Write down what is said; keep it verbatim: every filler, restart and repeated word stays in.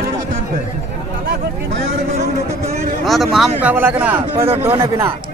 नोआ तो महा मुकाबला कना, कोई तो डोने बिना।